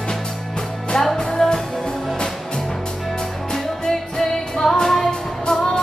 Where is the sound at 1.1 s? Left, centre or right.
Centre.